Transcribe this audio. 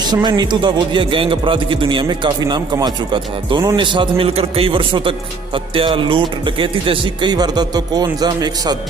समय नीतू दाबोदिया गैंग अपराध की दुनिया में काफी नाम कमा चुका था। दोनों ने साथ मिलकर कई वर्षों तक हत्या, लूट, डकैती जैसी कई वारदातों को अंजाम एक साथ।